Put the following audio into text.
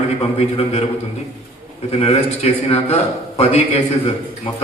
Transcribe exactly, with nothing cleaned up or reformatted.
పంపించడం జరుగుతుంది. ఇతను అరెస్ట్ చేసినాక పది కేసెస్ మొత్తం.